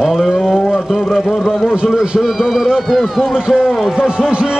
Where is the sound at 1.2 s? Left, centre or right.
Centre.